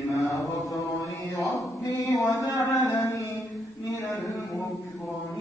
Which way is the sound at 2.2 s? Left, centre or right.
Left.